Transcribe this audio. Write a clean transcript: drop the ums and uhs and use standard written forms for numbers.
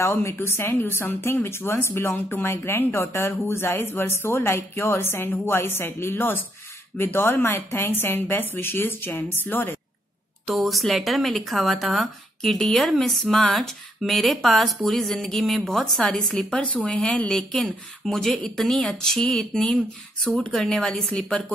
Allow me to send you something which once belonged to my granddaughter, whose eyes were so like yours and who I sadly lost. With all my thanks and best wishes, James Lawrence. तो उस letter में लिखा हुआ था कि dear miss March, मेरे पास पूरी जिंदगी में बहुत सारी स्लीपर्स हुए हैं, लेकिन मुझे इतनी अच्छी, इतनी सूट करने वाली स्लीपर।